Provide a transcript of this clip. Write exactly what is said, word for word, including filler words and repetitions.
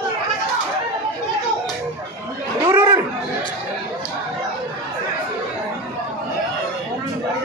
ఊరు, ఊరు, ఊరు.